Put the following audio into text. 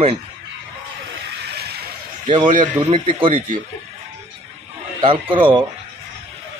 ଯେଭଳିଆ ଦୁର୍ନୀତି କରିଛି, ତାଙ୍କର।